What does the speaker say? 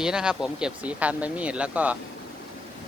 นะครับผมเก็บสีคันใบมีดแล้วก็